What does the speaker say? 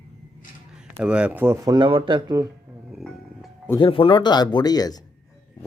এবার ফোন নাম্বারটা একটু, ওইখানে ফোন নাম্বারটা বোর্ডেই আছে।